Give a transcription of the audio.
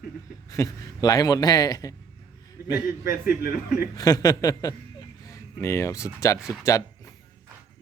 ไหลหมดแน่ ไม่ใช่80เลยนะเนี่ย นี่ครับสุดจัดสุดจัด